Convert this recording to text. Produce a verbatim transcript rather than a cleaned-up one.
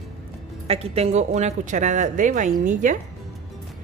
Aquí tengo una cucharada de vainilla.